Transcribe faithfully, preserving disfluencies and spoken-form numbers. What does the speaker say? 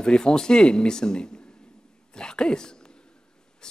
Vrai foncier ميسني الحقيس.